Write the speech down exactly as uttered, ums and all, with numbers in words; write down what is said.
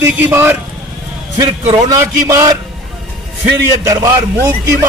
की मार, फिर कोरोना की मार, फिर ये दरबार मूव की मार।